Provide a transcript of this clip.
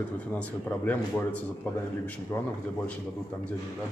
Финансовые проблемы, борются за попадание в Лигу чемпионов, где больше дадут там денег, да.